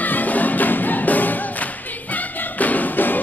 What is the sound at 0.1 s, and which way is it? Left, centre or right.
Music, left.